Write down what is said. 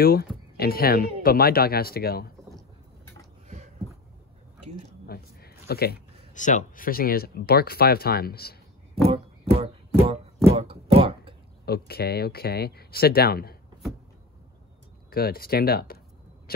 You and him, but my dog has to go. Dude. Okay, so first thing is bark 5 times. Bark, bark, bark, bark, bark. Okay, okay. Sit down. Good. Stand up.